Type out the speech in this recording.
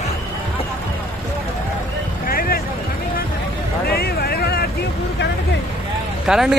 Current.